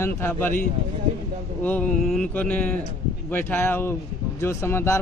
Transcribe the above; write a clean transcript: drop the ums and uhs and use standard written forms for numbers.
था बड़ी, वो उनको ने बैठाया, वो जो समझदार।